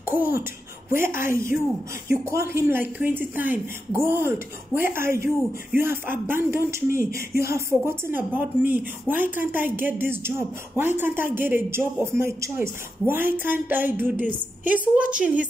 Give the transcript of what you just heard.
God, where are you? You call him like 20 times. God, where are you? You have abandoned me. You have forgotten about me. Why can't I get this job? Why can't I get a job of my choice? Why can't I do this? He's watching. He's